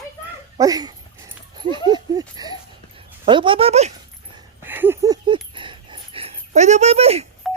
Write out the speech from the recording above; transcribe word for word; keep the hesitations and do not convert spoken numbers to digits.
ไป ไปไปไปไป ไปเดี๋ยวไปไป.